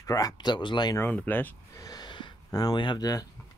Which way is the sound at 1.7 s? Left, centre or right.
Left.